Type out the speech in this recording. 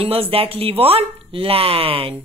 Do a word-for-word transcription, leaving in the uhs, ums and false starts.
Animals that live on land.